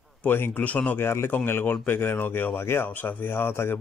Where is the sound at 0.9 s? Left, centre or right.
Left.